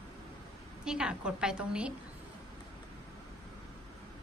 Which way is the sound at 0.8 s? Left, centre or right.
Centre.